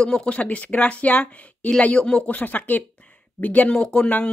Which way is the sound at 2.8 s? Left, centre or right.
Left.